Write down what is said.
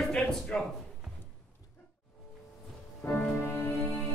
And strong.